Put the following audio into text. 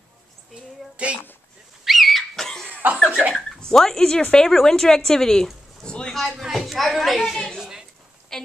Gate. Okay. What is your favorite winter activity? Sleep. Hibernation.